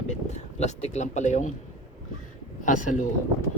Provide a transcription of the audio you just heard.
Plastic lang pala yung sa loob.